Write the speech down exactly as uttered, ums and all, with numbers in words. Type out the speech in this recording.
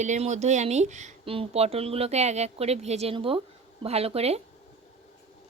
তেলের মধ্যেই আমি পটলগুলোকে এক এক করে ভেজে নেব ভালো করে।